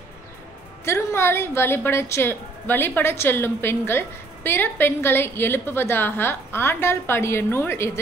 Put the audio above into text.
திருமாலை வழிபடச் செல்லும் பெண்கள் பிற பெண்களை எழுப்புவதாக ஆண்டாள் பாடிய நூல் எது?